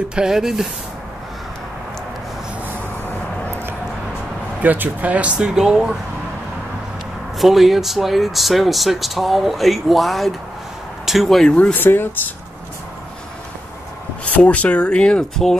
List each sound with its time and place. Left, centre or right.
0.1 s speech: centre
4.6 s speech: right; by 5.9 s centre
7.3 s speech: centre
11.7 s speech: left
14.3 s speech: left